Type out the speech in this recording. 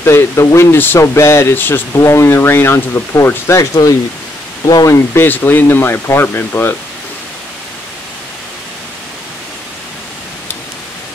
The wind is so bad, it's just blowing the rain onto the porch. It's actually blowing basically into my apartment, but.